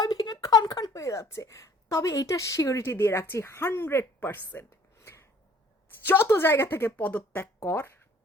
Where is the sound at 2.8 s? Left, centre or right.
Left.